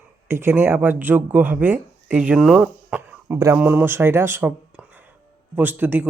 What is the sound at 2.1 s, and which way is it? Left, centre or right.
Speech, centre.